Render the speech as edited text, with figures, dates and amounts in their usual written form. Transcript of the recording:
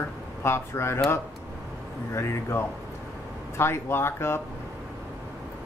Pops right up, you're ready to go. Tight lockup.